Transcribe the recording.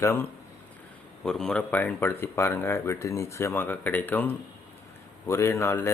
ஒரு முறை பயன்படுத்தி பாருங்கள், வெற்றி நிச்சயமாக கிடைக்கும். ஒரே நாளில்.